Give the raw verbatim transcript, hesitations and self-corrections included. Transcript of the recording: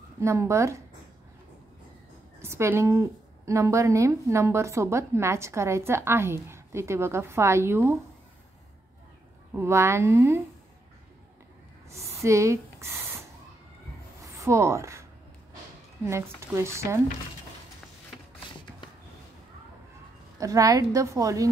Number spelling number name नंबरसोबत match करायचं आहे. तर इथे बघा, five one six four. Next question, write the following.